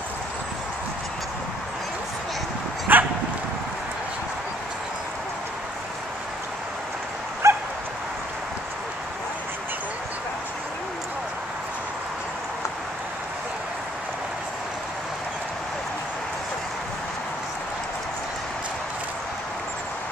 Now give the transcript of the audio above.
(no speech)